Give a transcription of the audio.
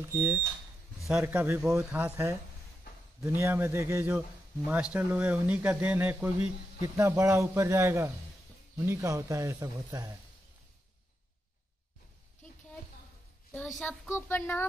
किए। सर का भी बहुत हाथ है। दुनिया में देखे जो मास्टर लोग है उन्हीं का then है, कोई भी कितना बड़ा ऊपर जाएगा उन्हीं का होता है, ये सब होता है। ठीक है, तो सबको प्रणाम।